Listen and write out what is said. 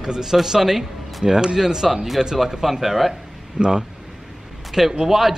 Because it's so sunny. Yeah. What do you do in the sun? You go to like a fun fair, right? No. Okay, well what I